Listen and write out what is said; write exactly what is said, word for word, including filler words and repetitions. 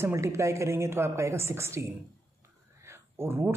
से मल्टीप्लाई करेंगे तो आपका आएगा सिक्सटीन, और रूट।